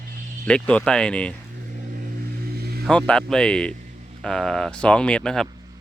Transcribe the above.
เหล็กตัวใต้นี่ เฮาตัดไว้2 เมตรนะครับ